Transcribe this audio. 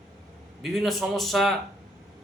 বিভিন্ন সমস্যা।